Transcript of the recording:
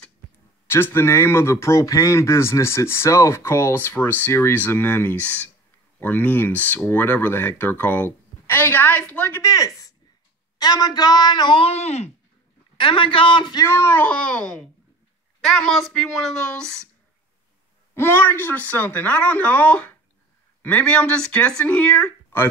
Just the name of the propane business itself calls for a series of memes. Or memes, or whatever the heck they're called. Hey guys, look at this! Emagon Home! Emagon Funeral Home! That must be one of those morgues or something. I don't know. Maybe I'm just guessing here. I